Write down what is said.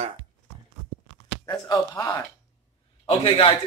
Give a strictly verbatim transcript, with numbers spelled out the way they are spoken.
That's up high. Okay, guys.